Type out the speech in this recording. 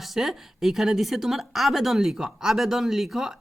আসছে, এইখানে দিছে তোমার আবেদন লিখো, আবেদন লিখো।